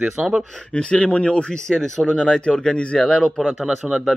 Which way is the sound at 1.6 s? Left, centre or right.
Left.